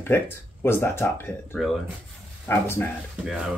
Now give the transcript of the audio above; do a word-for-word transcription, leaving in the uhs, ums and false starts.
Picked was that top hit. Really? I was mad. Yeah, I